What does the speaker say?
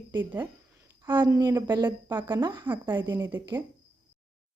ಇಟ್ಟಿದ್ದೆ. ಆ ನೀರು ಬೆಲ್ಲದ ಪಾಕನ ಹಾಕ್ತಾಯಿದ್ದೀನಿ ಇದಕ್ಕೆ.